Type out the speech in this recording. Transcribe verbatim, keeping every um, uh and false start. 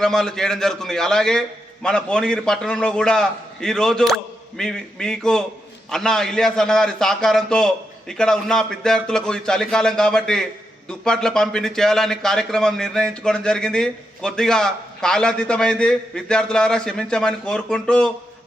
కార్యక్రమాలు చేయడం జరుగుతుంది. అలాగే మన భువనగిరి పట్టణంలో కూడా ఈరోజు మీ మీకు అన్న ఇలియాస్ అన్నగారి సహకారంతో ఇక్కడ ఉన్న విద్యార్థులకు ఈ చలికాలం కాబట్టి దుప్పట్ల పంపిణీ చేయాలని కార్యక్రమం నిర్ణయించుకోవడం జరిగింది. కొద్దిగా కాలాతీతమైంది, విద్యార్థులారా క్షమించమని కోరుకుంటూ.